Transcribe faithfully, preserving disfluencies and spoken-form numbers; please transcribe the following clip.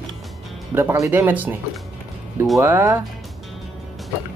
Berapa kali damage nih? Dua.